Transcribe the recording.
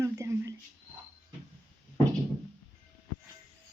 होते आम्हाला.